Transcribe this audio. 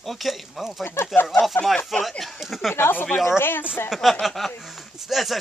Okay, well, if I can get that off of my foot, You can also learn to dance that way. That's